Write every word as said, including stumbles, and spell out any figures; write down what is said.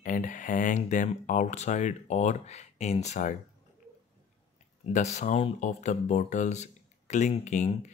and hang them outside or inside. The sound of the bottles clinking.